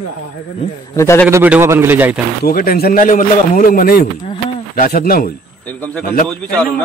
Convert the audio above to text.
अरे चाचा के तो वीडियो में बन के ले जाई। तो के टेंशन ना ले, मतलब हम लोग मने ही हुई, राक्षस ना हुई। लेकिन कम से कम सोच विचारो ना।